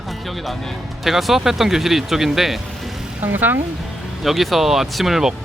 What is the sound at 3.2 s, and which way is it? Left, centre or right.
Speech, right.